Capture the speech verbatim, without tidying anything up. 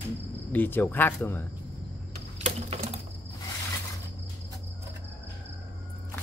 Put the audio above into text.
Đi chiều khác thôi mà.